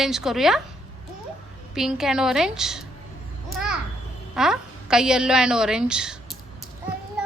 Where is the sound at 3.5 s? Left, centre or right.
Centre.